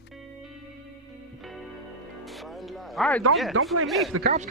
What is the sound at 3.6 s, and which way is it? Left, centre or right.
Speech, right.